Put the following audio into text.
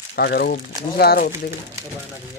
क्या करो, दूसरा आ रहा हो तो देख लो।